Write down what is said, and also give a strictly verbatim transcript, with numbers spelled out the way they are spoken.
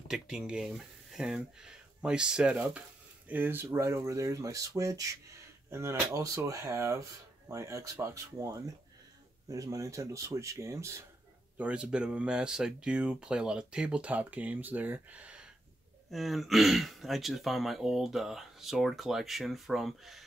Addicting game. And my setup is right over there is my Switch, and then I also have my Xbox One. There's my Nintendo Switch games. There is a bit of a mess. I do play a lot of tabletop games there. And I just found my old uh, Zord collection from